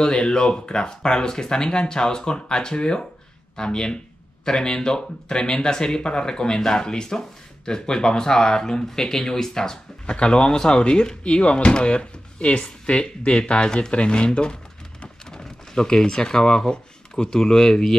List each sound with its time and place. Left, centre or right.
0.0 s speech: left